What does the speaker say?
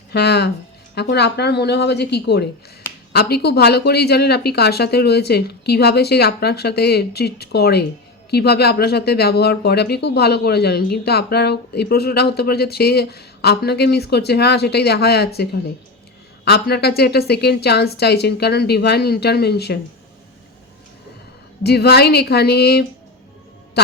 হ্যাঁ, এখন আপনার মনে হবে যে কি করে, আপনি খুব ভালো করেই জানেন আপনি কার সাথে রয়েছেন, কিভাবে সে আপনার সাথে ট্রিট করে, কিভাবে আপনার সাথে ব্যবহার করে, আপনি খুব ভালো করে জানেন। কিন্তু আপনার এই প্রশ্নটা হতে পারে যে সে আপনাকে মিস করছে। হ্যাঁ, সেটাই দেখা যাচ্ছে এখানে। আপনার কাছে একটা সেকেন্ড চান্স চাইছেন, কারণ divine intervention, divine এখানে।